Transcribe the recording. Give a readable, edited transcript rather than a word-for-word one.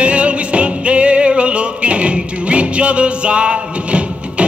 Well, we stood there looking into each other's eyes.